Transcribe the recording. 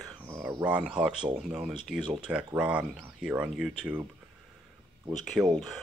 Ron Huxell, known as Diesel Tech Ron here on YouTube, was killed.